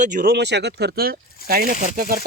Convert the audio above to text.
Zero मशागत खर्च, काही न खर्च करता.